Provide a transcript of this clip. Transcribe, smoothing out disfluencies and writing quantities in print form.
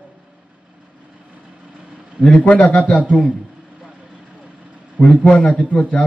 Nilikwenda kata ya Tumbi, kulikuwa na kituo cha